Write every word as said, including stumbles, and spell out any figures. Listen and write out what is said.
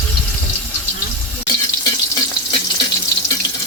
Ha?